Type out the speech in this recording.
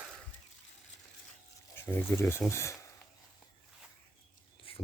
Şöyle görüyorsunuz.